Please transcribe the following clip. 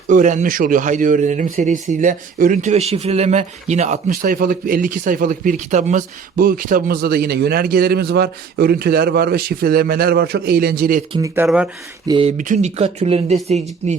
Öğrenmiş oluyor Haydi Öğrenelim serisiyle. Örüntü ve şifreleme yine 60 sayfalık, 52 sayfalık bir kitabımız. Bu kitabımızda da yine yönergelerimiz var, örüntüler var ve şifrelemeler var. Çok eğlenceli etkinlikler var. Bütün dikkat türlerini destekleyecek.